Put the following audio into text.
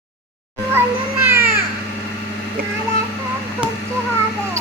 বন্ধুরা, এখন ঘুরতে হবে।